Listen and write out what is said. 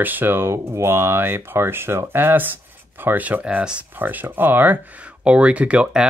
Partial y, partial s, partial s, partial r. Or we could go